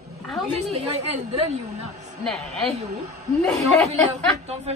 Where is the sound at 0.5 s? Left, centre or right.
Right.